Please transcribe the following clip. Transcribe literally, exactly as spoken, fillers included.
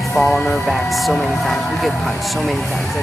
Fall on our backs so many times. We get punched so many times.